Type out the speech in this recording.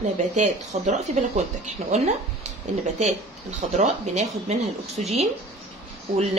نباتات خضراء في بلكونتك. إحنا قلنا النباتات الخضراء بناخد منها الأكسجين.